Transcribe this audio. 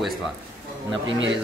На примере.